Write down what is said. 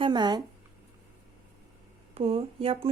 Hemen bu yapmış.